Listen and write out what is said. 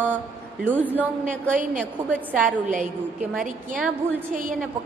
Loose લોંગને કહીને ખૂબ જ સારું લાગ્યું કે મારી ક્યાં ભૂલ છે એને.